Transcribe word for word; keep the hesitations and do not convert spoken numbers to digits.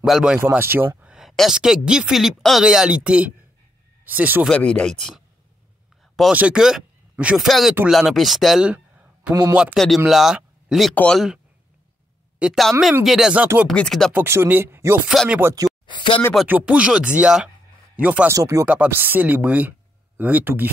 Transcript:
M'pral bon enfòmasyon. Èske Guy Philippe en réalité c'est sauveur pays d'Haïti? Parce que monsieur fait retour là dans Pestel pour moi peut-être là l'école et t'as même gen des entreprises qui t'a fonctionné, yo fermé porte yo, fermé porte yo pour jodi a, yon façon pour yo capable célébrer retour Guy.